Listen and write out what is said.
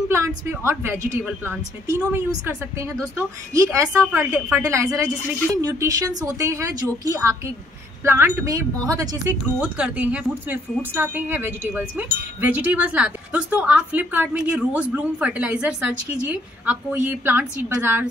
Plants में और vegetable plants में, तीनों में यूज कर सकते हैं। दोस्तों ये एक ऐसा फर्टिलाइजर है जिसमें कि न्यूट्रिशंस होते हैं जो कि आपके प्लांट में बहुत अच्छे से ग्रोथ करते हैं, फ्रूट्स में फ्रूट्स लाते हैं, वेजिटेबल्स में वेजिटेबल्स लाते हैं। दोस्तों आप फ्लिपकार्ट में ये रोज Bloom fertiliser search कीजिए, आपको ये प्लांट सीड बाजार।